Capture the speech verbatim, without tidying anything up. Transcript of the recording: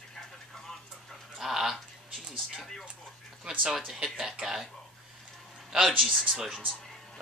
Ah, jeez. How come it's so hard to hit that guy? Oh, jeez, explosions.